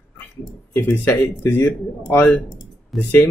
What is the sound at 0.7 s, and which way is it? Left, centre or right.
Speech, left.